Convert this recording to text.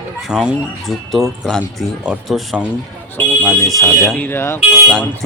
সংযুক্ত ক্রান্তি অর্থ সং মানে সাজা, ক্রান্তি।